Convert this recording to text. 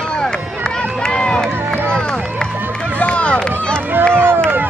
Good job!